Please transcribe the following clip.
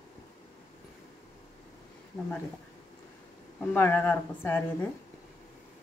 இந்த மாதிரி தான் ரொம்ப அழகாக இருக்கும் சாரீ இது.